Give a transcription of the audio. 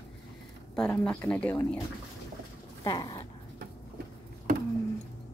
But I'm not going to do any of that.